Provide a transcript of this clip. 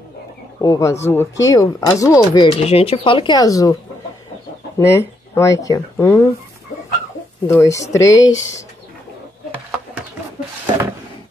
Ovo azul aqui, azul ou verde, gente? Eu falo que é azul, né? Olha aqui, ó. 1, 2, 3.